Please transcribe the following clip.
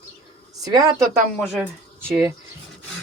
Свято там, може, чи.